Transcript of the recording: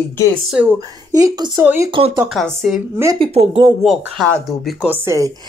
Again. So he come talk and say make people go work hard o, because.